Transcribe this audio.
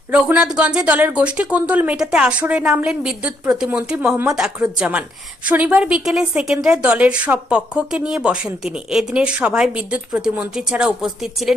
রঘুনাথগঞ্জে দলের গোষ্ঠী কোন্দল মেটাতে আসরে নামলেন বিদ্যুৎ প্রতিমন্ত্রী মোহাম্মদ আখরুজ্জামান। শনিবার বিকেলে সেকেন্দ্রায় দলের সব পক্ষকে নিয়ে বসেন তিনি। এদিনের সভায় বিদ্যুৎ প্রতিমন্ত্রী ছাড়া উপস্থিত ছিলেন।